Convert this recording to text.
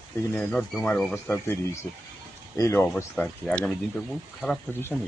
এখানে নর্দমার অবস্থা তৈরি হয়েছে। এই হলো অবস্থা আর কি। আগামী দিনটা খুব খারাপ পজিশন।